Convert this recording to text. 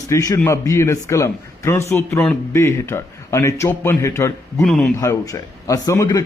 સ્ટેશનમાં બીએનએસ કલમ 303(2) હેઠળ અને 54 હેઠળ ગુનો નોંધાયો છે. આ સમગ્ર